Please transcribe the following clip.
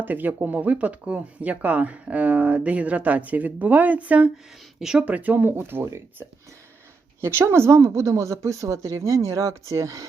В якому випадку яка дегідратація відбувається і що при цьому утворюється. Якщо ми з вами будемо записувати рівняння реакції